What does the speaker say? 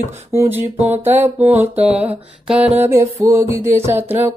Um de ponta a ponta. Caramba é fogo e deixa tranquilo.